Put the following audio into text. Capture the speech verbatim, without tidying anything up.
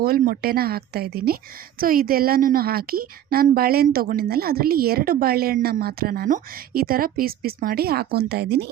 Hole ಮೊಟ್ಟೆನ ಹಾಕ್ತಾಯಿದ್ದೀನಿ. So ಇದೆಲ್ಲನೂ ಹಾಕಿ ನಾನು ಬಾಳೆಹಣ್ಣು ತೊಗೊಂಡಿದ್ನಲ್ಲ, ಅದರಲ್ಲಿ ಎರಡು ಬಾಳೆಹಣ್ಣನ್ನ ಮಾತ್ರ ನಾನು ಈ ಥರ ಪೀಸ್ ಪೀಸ್ ಮಾಡಿ ಹಾಕ್ಕೊತಾ ಇದ್ದೀನಿ.